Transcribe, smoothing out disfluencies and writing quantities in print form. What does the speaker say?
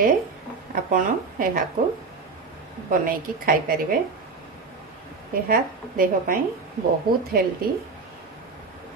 ଆପଣ ଏହାକୁ ବନେଇକି ଖାଇପାରିବେ। ଏହା ଦେହ ପାଇଁ ବହୁତ ହେଲ୍ଦି।